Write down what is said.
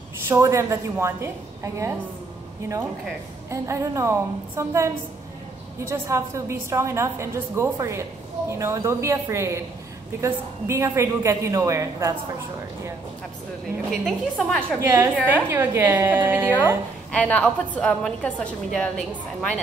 Show them that you want it, I guess, you know? Okay. And I don't know, sometimes you just have to be strong enough and just go for it. You know, don't be afraid, because being afraid will get you nowhere, that's for sure. Yeah. Absolutely. Okay, thank you so much for being here. Yes, thank you again. Thank you for the video. And I'll put Monica's social media links and mine.